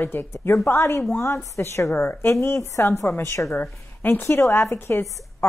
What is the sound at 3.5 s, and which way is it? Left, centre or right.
Speech, left.